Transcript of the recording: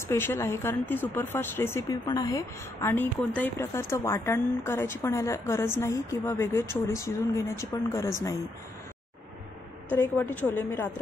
Special आहे, कारण ती सुपरफास्ट रेसिपी पण आहे आणि कोणत्याही प्रकारचं वाटण करायची पण ह्याला गरज नाही किंवा वेगळे छोले शिजवून घेण्याची पण गरज नाही. तर एक वाटी छोले मी रात्र.